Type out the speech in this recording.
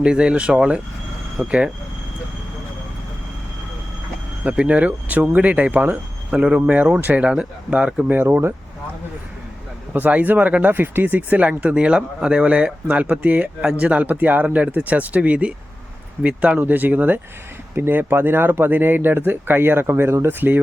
ഡിസൈനിൽ shawl. Okay, പിന്നെ ഒരു ചുങ്കിടി ടൈപ്പാണ്, നല്ലൊരു മെറൂൺ ഷെയ്ഡാണ്, ഡാർക്ക് മെറൂണ്. അപ്പോൾ സൈസ് മറക്കണ്ട, 56 ലെങ്ത് നീളം, അതേപോലെ 45 46-ന്റെ അടുത്ത് ചെസ്റ്റ് വീതി വിത്താണ് ഉദ്ദേശിക്കുന്നത്. പിന്നെ 16 17-ന്റെ അടുത്ത് കൈയിറക്കം വരുന്നുണ്ട്, സ്ലീവ്.